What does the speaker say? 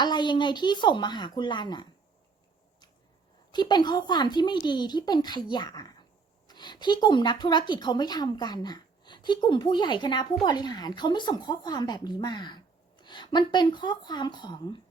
อะไรยังไงที่ส่งมาหาคุณรันอะ ที่เป็นข้อความที่ไม่ดีที่เป็นขยะ ที่กลุ่มนักธุรกิจเขาไม่ทำกันอะที่กลุ่มผู้ใหญ่คณะผู้บริหารเขาไม่ส่งข้อความแบบนี้มา มันเป็นข้อความของ